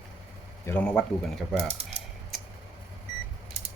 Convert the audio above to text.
เดี๋ยวเรามาวัดดูกันครับว่า